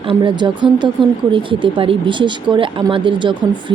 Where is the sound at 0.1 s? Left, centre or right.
Centre.